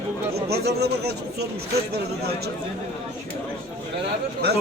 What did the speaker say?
O pazarda bak açık sormuş. Kaç para dedi açık? Ben